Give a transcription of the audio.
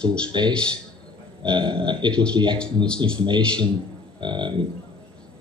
Through space. It would react on its information.